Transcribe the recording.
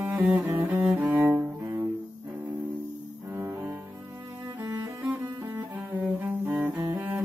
(no speech)